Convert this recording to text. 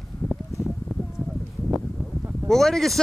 We're waiting a